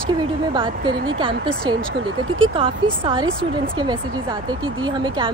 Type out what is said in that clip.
की वीडियो में बात करेंगे कैंपस चेंज को लेकर, क्योंकि काफ़ी सारे स्टूडेंट्स के मैसेजेस आते हैं कि दी हमें।